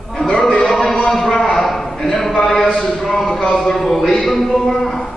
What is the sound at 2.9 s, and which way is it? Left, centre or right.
Speech, centre.